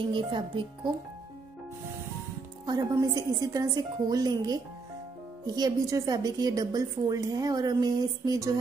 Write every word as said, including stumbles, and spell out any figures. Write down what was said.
Fabric को और अब हम इसे इसी तरह से खोल लेंगे। ये अभी जो फैब्रिक है ये डबल फोल्ड है और मैं इसमें जो है।